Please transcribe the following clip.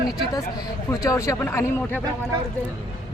निश्चितच पुढच्या वर्षी आपण आणि मोठ्या प्रमाणावर.